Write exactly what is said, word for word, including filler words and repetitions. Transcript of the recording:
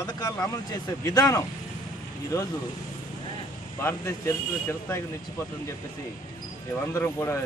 పథకాలను అమలు చేసే విధానం ఈరోజు భారతదేశ చరిత్ర చిరస్థాయిగా నిలిచిపోతుందని చెప్పేసి మేమందరం కూడా.